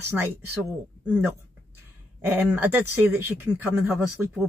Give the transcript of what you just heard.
Night, so no. I did say that she can come and have a sleepover.